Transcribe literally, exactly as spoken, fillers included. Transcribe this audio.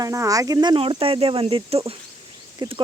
ಆಗಿಂದ ನೋಡ್ತಾ ಇದ್ದೆ, ಒಂದಿತ್ತು ಕಿತ್ಕೊ.